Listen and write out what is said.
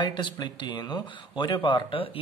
ആയിട്ട് സ്പ്ലിറ്റ് ചെയ്യുന്നു. ഒരു പാർട്ട്.